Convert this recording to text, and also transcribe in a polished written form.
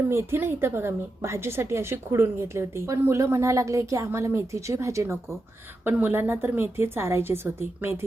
मेथी नाही तर बघा मी भाजीसाठी अशी खुडून घेतली होती, पण मुलं म्हणायला लागले की आम्हाला मेथीची भाजी नको, पण मुलांना तर मेथी चारायचीच होती. मेथी.